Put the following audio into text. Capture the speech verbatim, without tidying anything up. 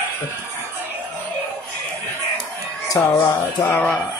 Tara, Tara.